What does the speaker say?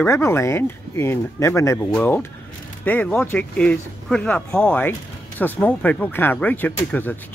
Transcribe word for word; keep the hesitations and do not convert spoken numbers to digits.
Wherever Land in Never Never World, their logic is put it up high so small people can't reach it because it's